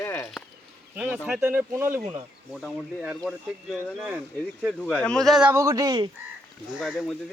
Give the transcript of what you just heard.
না না, শয়তানের পোনা লিবো না। মোটামুটি এরপরে ঠিক জানেন এদিক থেকে ঢুকায়। মুজা যাবো গুটি। ঢুকাইতে মধ্যে।